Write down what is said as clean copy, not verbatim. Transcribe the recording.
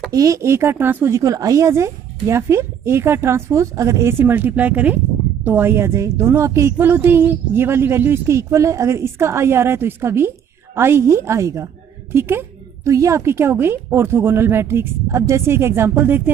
ए ए का transpose equal आई आ जाए, या फिर ए का ट्रांसपोज अगर ए से मल्टीप्लाई करें तो आई आ जाए, दोनों आपके इक्वल होते ही हैं। ये वाली वैल्यू इसके इक्वल है, अगर इसका आई आ रहा है तो इसका भी आई ही आएगा। ठीक है, तो ये आपकी क्या हो गई, ऑर्थोगोनल मैट्रिक्स। अब जैसे एक एग्जांपल देखते हैं।